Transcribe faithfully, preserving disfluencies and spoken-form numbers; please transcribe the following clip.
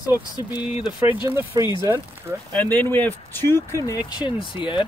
Looks to be the fridge and the freezer. Correct. And then we have two connections here.